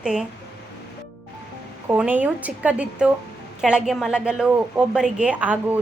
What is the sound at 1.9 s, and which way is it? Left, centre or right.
A woman's voice, centre.